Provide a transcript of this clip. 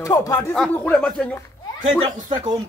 To party simu khulema syenyo. Kenja khusaka.